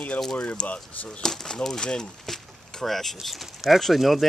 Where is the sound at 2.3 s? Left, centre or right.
Centre.